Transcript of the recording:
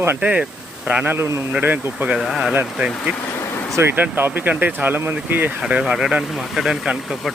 అంటే ప్రాణాలు ఉండడమే గొప్ప కదా అలాంటి టైంకి. సో ఇట్లాంటి టాపిక్ అంటే చాలామందికి అడగడానికి, మాట్లాడడానికి అన్కంఫర్ట్.